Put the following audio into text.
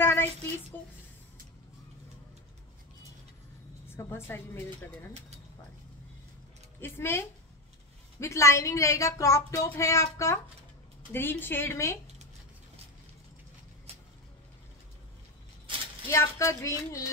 आना इस पीस को, इसका बस साइज भी मेजर कर देना ना। इसमें विथ लाइनिंग रहेगा, क्रॉप टॉप है आपका ग्रीन शेड में। ये आपका ग्रीन।